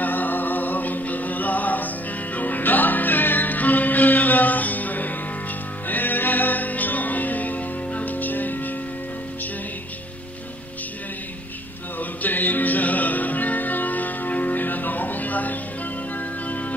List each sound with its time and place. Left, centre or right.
0.0 s music: left
12.0 s music: left